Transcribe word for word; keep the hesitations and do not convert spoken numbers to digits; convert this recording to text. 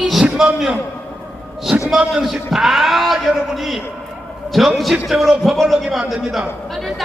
십만 명, 십만 명씩 다 여러분이 정식적으로 법을 어기면 안 됩니다.